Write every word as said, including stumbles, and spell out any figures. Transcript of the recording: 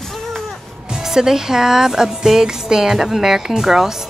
So they have a big stand of American Girl.